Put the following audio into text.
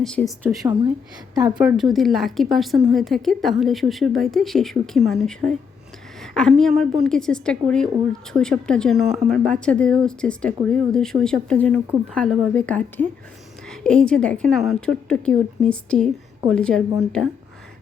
শ্রেষ্ঠ সময়। তারপর যদি লাকি পারসন হয়ে থাকে তাহলে শ্বশুরবাড়িতে সে সুখী মানুষ হয়। আমি আমার বোনকে চেষ্টা করি ওর শৈশবটা যেন, আমার বাচ্চাদেরও চেষ্টা করি ওদের শৈশবটা যেন খুব ভালোভাবে কাটে। এই যে দেখেন আমার ছোট্ট কিউট মিষ্টি কলিজার বোনটা।